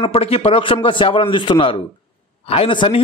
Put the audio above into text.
ఉన్నప్పటికీ పరోక్షంగా సేవలందిస్తున్నారు. ఆయన సన్నిహితులు.